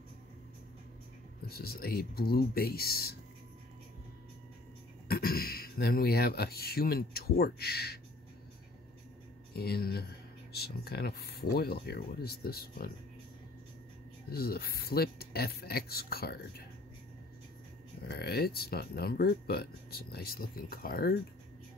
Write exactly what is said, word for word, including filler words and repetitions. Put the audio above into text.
This is a blue base. Then we have a Human Torch in some kind of foil here. What is this one? This is a flipped F X card. Alright, it's not numbered, but it's a nice looking card.